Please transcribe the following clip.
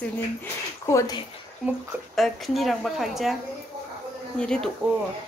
Unin coat knirangba kagija. Nire do·o.